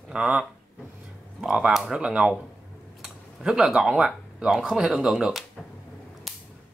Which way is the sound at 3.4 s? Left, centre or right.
Centre.